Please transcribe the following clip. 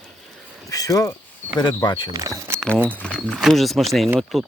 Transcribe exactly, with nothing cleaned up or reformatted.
Все передбачено. Ну, дуже смачний. Ну тут.